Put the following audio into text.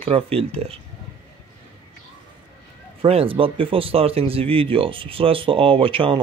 Microfilter. Friends, but before starting the video, subscribe to our channel.